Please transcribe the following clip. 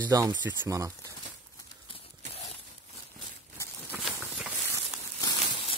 Bizdə hamısı 3 manatdır.